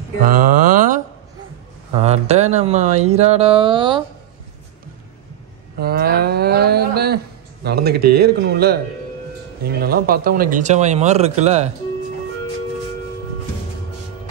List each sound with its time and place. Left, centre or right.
0.2 s a sound: right
2.0 s speech: right
5.8 s speech: right